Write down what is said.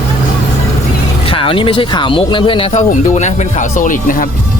ขาวนี่ไม่ใช่ขาวมุกนะเพื่อนนะถ้าผมดูนะเป็นขาว solid นะครับ